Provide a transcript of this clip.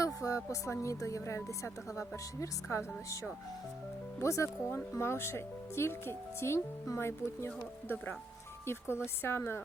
В посланні до євреїв 10 глава 1 вірш сказано, що бо закон, мавши тільки тінь майбутнього добра. І в Колосяна.